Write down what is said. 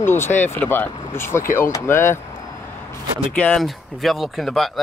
Handles here for the back, just flick it open there. And again, if you have a look in the back